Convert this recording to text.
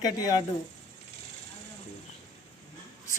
Market yard.